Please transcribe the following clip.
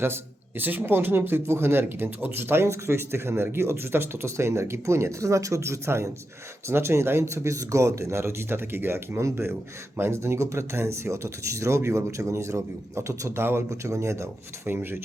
Teraz jesteśmy połączeniem tych dwóch energii, więc odrzucając którąś z tych energii, odrzucasz to, co z tej energii płynie. Co to znaczy odrzucając? To znaczy nie dając sobie zgody na rodzica takiego, jakim on był, mając do niego pretensje o to, co ci zrobił albo czego nie zrobił, o to, co dał albo czego nie dał w twoim życiu.